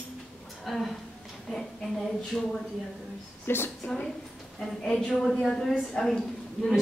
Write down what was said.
An edge over the others. Sorry? An edge over the others. I mean, No.